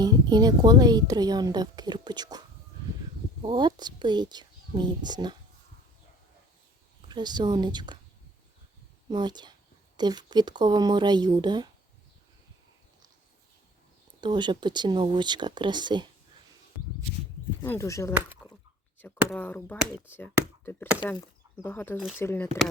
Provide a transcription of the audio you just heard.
І не коле їй троянда в кирпичку. От спить міцно. Красунечка. Матя, ти в квітковому раю, да? Тоже поціновувачка краси. Ну, дуже легко. Ця кора рубається, топірцем багато зусиль не треба.